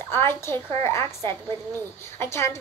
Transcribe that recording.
I take her Axet with me. I can't